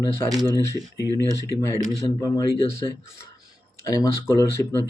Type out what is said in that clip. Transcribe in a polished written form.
સારી યુનિવર્સિટીમાં એડમિશન પણ મળી જશે અને એમાં સ્કોલરશીપનો.